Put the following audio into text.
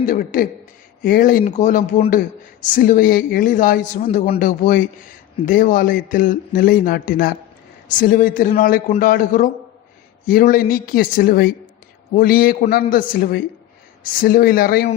விட்டு ஏழையின் கோலம் பூண்டு சிலுவையை எளிதாய் சுமந்து கொண்டு போய் தேவாலயத்தில் நிலைநாட்டினார். சிலுவை திருநாளை கொண்டாடுகிறோம். இருளை நீக்கிய சிலுவை, ஒளியை கொணர்ந்த சிலுவை, சிலுவையில்.